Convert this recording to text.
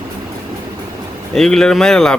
এইগুলোর মায়ের লাভ।